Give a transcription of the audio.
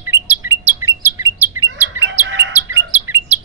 (no speech)